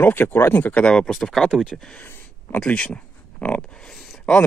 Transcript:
Аккуратненько, когда вы просто вкатываете. Отлично. Вот. Ладно.